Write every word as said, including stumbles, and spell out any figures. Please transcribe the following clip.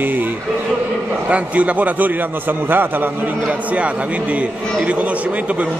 Tanti lavoratori l'hanno salutata, l'hanno ringraziata, quindi il riconoscimento per un